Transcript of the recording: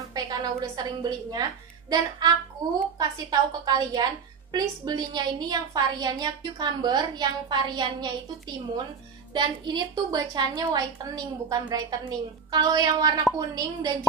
Sampai karena udah sering belinya. Dan aku kasih tahu ke kalian, please belinya ini yang variannya cucumber, yang variannya itu timun. Dan ini tuh bacaannya whitening bukan brightening. Kalau yang warna kuning dan